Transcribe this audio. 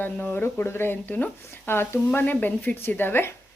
ಅನ್ನೋರು ಕುಡಿದ್ರೆ ಅಂತೂ ತುಂಬಾ ಬೆನಿಫಿಟ್ಸ್ ಇದ್ದಾವೆ.